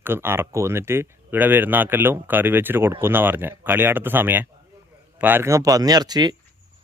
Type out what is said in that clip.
അറക്കും. എന്നിട്ട് ഇവിടെ വരുന്നാക്കെല്ലാം കറി വെച്ചിട്ട് കൊടുക്കുമെന്നാണ് പറഞ്ഞത്. കളിയാടത്ത സമയം. അപ്പോൾ ആർക്കെങ്കിലും പന്നി ഇറച്ചി.